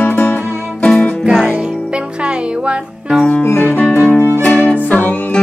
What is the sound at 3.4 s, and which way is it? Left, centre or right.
Music, left.